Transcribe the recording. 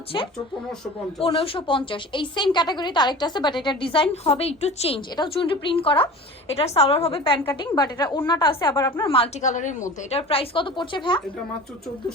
মাত্র 1550। 1550। এই সেম ক্যাটাগরিতে আরেকটা আছে, বাট এটা ডিজাইন হবে একটু চেঞ্জ। এটাও চুনরি প্রিন্ট করা, এটার সালোয়ার হবে pan cutting, but এটা ওড়নাটা আছে আবার আপনার মাল্টি কালারের মধ্যে। এটার প্রাইস কত পড়ছে ভাইয়া? এটা মাত্র 1400।